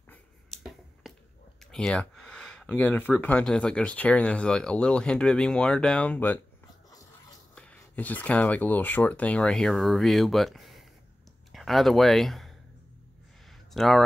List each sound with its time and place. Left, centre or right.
0.1 s finger snapping: centre
1.6 s speech: centre
7.5 s speech: centre
13.5 s a sound: centre